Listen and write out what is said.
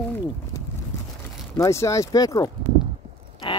Nice size pickerel.